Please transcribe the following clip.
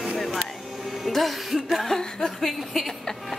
Wait, why? Don't filming me.